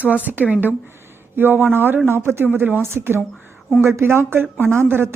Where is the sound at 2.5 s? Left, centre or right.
Right.